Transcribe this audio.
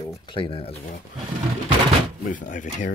Clean out as well. Move that over here.